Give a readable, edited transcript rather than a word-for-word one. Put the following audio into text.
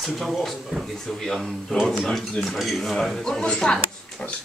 Nicht so wie am Ja, die Süchten sind eh, Und Muskatnuss.